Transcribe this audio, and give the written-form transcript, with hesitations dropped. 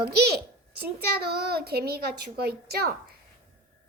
여기 진짜로 개미가 죽어 있죠?